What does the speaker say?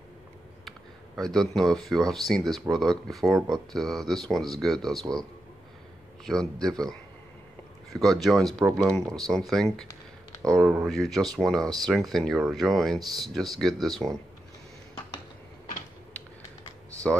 I don't know if you have seen this product before, but this one is good as well. Jointdevil. If you got joints problem or something, or you just wanna strengthen your joints, just get this one. So.